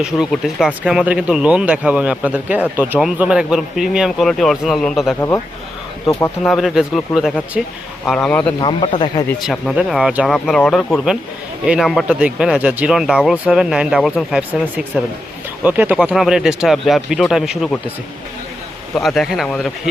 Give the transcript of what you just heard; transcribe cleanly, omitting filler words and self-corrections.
শুরু করতেছি। তো আজকে আমাদের কিন্তু লোন দেখাবো আমি আপনাদেরকে। তো জমজমের একবার premium quality original লোনটা দেখাবো। তো কথা না বলে ড্রেসগুলো খুলে দেখাচ্ছি, আর আমাদের নাম্বারটা দেখাই দিচ্ছি আপনাদের। আর যারা আপনারা অর্ডার করবেন এই নাম্বারটা দেখবেন, 01779775767। ওকে, তো কথা না বলে ড্রেসটা ভিডিওটা আমি শুরু করতেছি। তো আর দেখেন আমাদের।